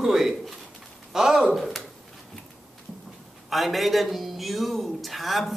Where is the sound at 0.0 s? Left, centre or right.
Centre.